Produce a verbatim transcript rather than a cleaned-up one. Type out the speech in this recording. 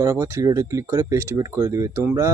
করার পর থ্রি ডটে ক্লিক করে পেস্ট ইফেক্ট করে দেবে তোমরা।